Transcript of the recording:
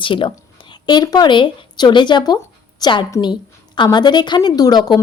ছিল। এরপরে চলে যাব চাটনি। আমাদের এখানে দু রকম।